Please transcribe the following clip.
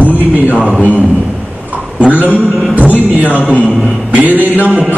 தூய்மையாகும். உள்ளம் தூய்மையாகும். வேறெல்லாம்.